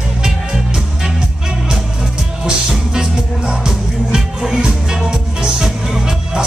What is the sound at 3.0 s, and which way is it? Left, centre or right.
Music, centre.